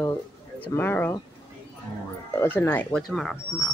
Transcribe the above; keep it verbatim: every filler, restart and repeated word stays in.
Tomorrow. Or tonight. Well, tomorrow. Tomorrow.